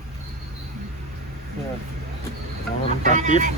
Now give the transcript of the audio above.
อ๋อ น้ำตาลปี๊บ